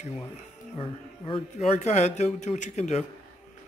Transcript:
If you want. Or go ahead, do what you can do.